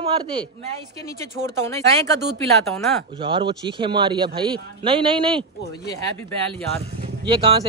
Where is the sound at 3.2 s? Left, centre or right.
Centre.